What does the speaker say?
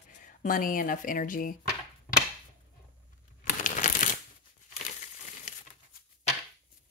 money, enough energy.